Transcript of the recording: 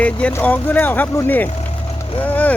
เย็นออกอยู่แล้วครับรุ่นนี้